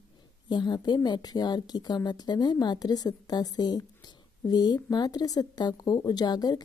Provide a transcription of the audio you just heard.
यहाँ पे मैट्रियार्की का मतलब है मातृसत्ता से। वे मातृसत्ता को उजागर।